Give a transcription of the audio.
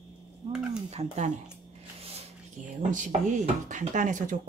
간단해. 이게 음식이 간단해서 좋고.